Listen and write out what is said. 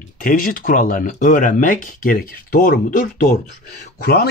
Tecvid kurallarını öğrenmek gerekir. Doğru mudur? Doğrudur. Kur'an-ı